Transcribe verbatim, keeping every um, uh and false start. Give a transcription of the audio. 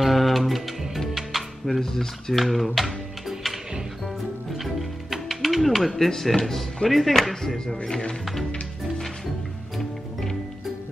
Um, what does this do? I don't know what this is. What do you think this is over here?